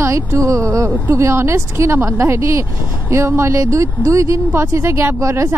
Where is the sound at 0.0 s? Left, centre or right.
Right.